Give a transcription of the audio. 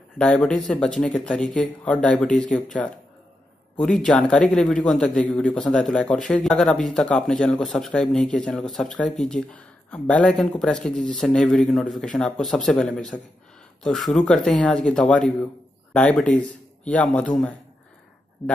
Diabetes से बचने के तरीके और डायबिटीज़ के उपचार। पूरी जानकारी के लिए वीडियो को अंत तक देखिए। वीडियो पसंद आए तो लाइक और शेयर कीजिए। अगर अभी तक आपने चैनल को सब्सक्राइब नहीं किया, चैनल को सब्सक्राइब कीजिए, बेल आइकन को प्रेस कीजिए जिससे नए वीडियो की नोटिफिकेशन आपको सबसे पहले मिल सके। तो शुरू करते हैं आज की दवा रिव्यू। डायबिटीज़ या मधुमेह।